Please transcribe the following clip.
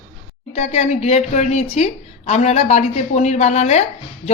এটাকে আমি গ্রেট করে নিয়েছি। আপনারা বাড়িতে পনির বানালে।